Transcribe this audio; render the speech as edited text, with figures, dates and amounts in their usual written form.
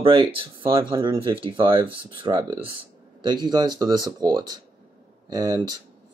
Celebrate 555 subscribers. Thank you guys for the support. And